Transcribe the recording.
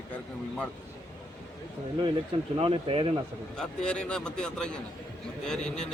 ಕಾರ್ಯಕ್ರಮ ಇಲ್ಲಿ ಮಾಡ್ತೀವಿ. ಸರ್, ಎಲ್ಲೋ ಎಲೆಕ್ಷನ್ ಚುನಾವಣೆ ತಯಾರಿನಾ ಸರ್ ಇದು? ಆ ತಯಾರಿನ ಮತ್ತೆ ಅದ್ರಾಗೇನು ಮತ್ತೆ ತಯಾರಿ ಇನ್ನೇನು.